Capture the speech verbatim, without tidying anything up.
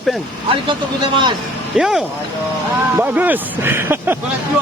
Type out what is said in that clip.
Pen. Arigatou gozaimasu. Yo, bagus.